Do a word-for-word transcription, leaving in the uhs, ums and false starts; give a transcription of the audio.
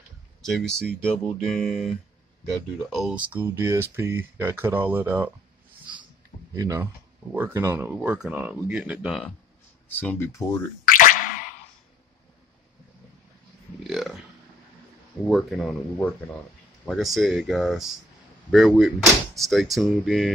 J V C doubled in. Gotta do the old school D S P. Gotta cut all that out. You know, we're working on it. We're working on it. We're getting it done. It's gonna be ported. Yeah. We're working on it. We're working on it. Like I said, guys, bear with me. Stay tuned in.